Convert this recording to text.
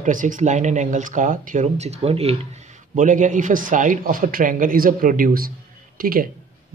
Chapter 6 line and angles का theorem 6.8 बोला गया if a side of a triangle is a produce, ठीक है।